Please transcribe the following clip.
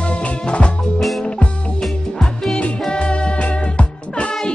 I've been hurt by